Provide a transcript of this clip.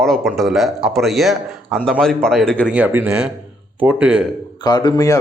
Follow பண்ணுறதில்ல, அப்புறம் ஏன் அந்த மாதிரி படம் எடுக்கிறீங்க அப்படின்னு போட்டு கடுமையாக.